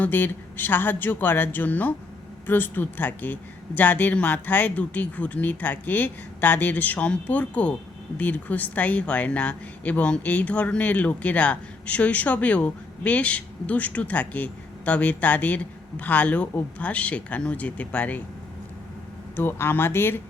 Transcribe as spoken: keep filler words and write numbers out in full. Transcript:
অন্যদের সাহায্য করার জন্য প্রস্তুত থাকে। যাদের মাথায় দুটি ঘূর্ণি থাকে তাদের সম্পর্ক দীর্ঘস্থায়ী হয় না এবং এই ধরনের লোকেরা শৈশবেও বেশ দুষ্টু থাকে, তবে তাদের ভালো অভ্যাস শেখানো যেতে পারে। তো আমাদের।